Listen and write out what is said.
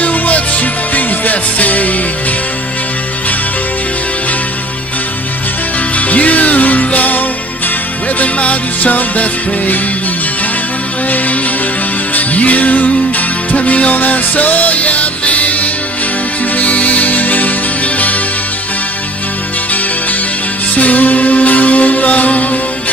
What you things that say. You long with the mighty sound that's pain. You tell me all that so you mean to me. So long.